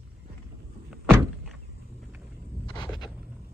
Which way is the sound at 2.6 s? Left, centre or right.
Centre.